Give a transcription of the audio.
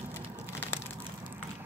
(no speech)